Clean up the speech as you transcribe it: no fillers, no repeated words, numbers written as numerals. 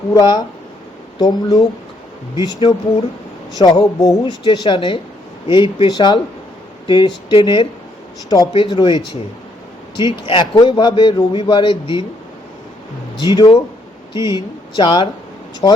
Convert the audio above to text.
বাঁকুড়া, তমলুক, বিষ্ণুপুর সহ বহু স্টেশনে এই স্পেশাল ট্রেনের স্টপেজ রয়েছে। ঠিক একইভাবে রবিবারের দিন 034।